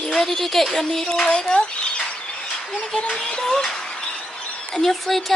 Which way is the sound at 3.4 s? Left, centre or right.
Centre.